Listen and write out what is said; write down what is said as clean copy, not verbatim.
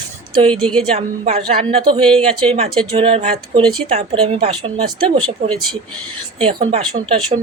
তো এইদিকে রান্না তো হয়ে গেছে, ওই মাছের ঝোল আর ভাত করেছি। তারপরে আমি বাসন মাজতে বসে পড়েছি। এখন বাসন টাসন।